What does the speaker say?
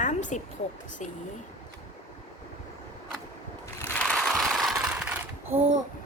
36 สี โห